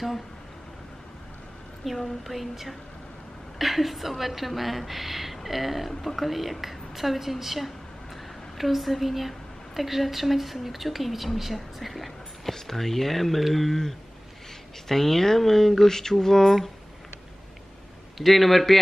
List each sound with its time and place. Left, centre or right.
1.8 s a woman's voice: centre
18.1 s a woman's voice: centre